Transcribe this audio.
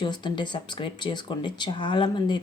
చూస్తుంటే సబ్స్క్రైబ్ చేసుకోండి. చాలామంది.